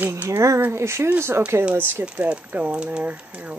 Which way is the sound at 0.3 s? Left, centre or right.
Right.